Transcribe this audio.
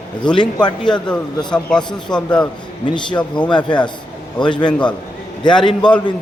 Ruling party or some persons from the Ministry of Home Affairs, West Bengal, they are involved in.